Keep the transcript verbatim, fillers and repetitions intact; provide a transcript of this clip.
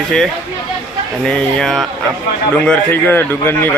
છે અને અહીંયા આ ડુંગર થઈ ગયો, ડુંગરની.